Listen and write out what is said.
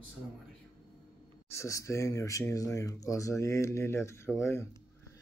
Ассаламу алейкум. Состояние вообще не знаю. Глаза еле-еле открываю.